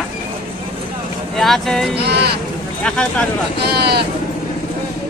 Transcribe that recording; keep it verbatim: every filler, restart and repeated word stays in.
এ আছে এক হাজার টাকা জোড়া।